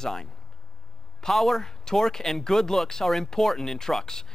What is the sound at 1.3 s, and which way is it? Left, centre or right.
Speech, centre.